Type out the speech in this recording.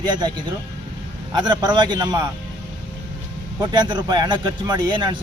ಫಿರ್ಯಾದಿ ಹಾಕಿದರು. ಅದರ ಪರವಾಗಿ ನಮ್ಮ ಕೋಟ್ಯಾಂತರ ರೂಪಾಯಿ ಹಣ ಖರ್ಚು ಮಾಡಿ ಏನು.